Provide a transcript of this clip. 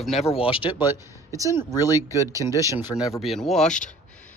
I've never washed it, but it's in really good condition for never being washed.